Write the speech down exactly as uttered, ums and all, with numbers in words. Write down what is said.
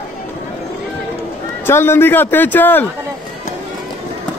चल नंदिका तेज चल।